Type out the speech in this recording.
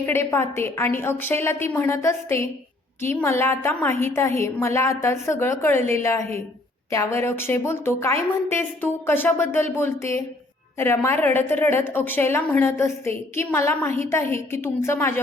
इकडे पाहते आणि अक्षयला ती म्हणत असते की मला आता माहीत आहे, मला आता सगळं कळलेलं आहे. त्यावर अक्षय बोलतो, काय म्हणतेस तू, कशाबद्दल बोलते? रमा रडत रडत अक्षयला म्हणत असते की मला माहीत आहे की तुमचं माझ्या.